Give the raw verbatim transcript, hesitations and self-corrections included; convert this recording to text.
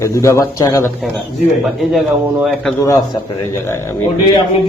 এই দুটা বাচ্চা এক হাজার টাকা। জি ভাই। বা এই জায়গায় মনে হয় একটা জোড়া আছে আপনার এই জায়গায়, আমি ওটি আপনি।